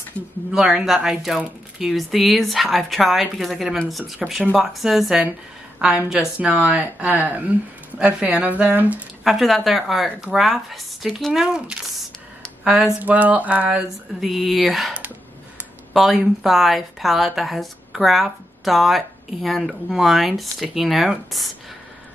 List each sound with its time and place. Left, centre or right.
0.5 s a woman's voice: centre
0.8 s a woman's voice: centre
5.8 s a woman's voice: centre
7.2 s a sound: right
8.0 s a woman's voice: right
8.5 s a sound: right
9.2 s a woman's voice: centre
11.3 s speech: centre
13.0 s a sound: right
14.2 s a woman's voice: centre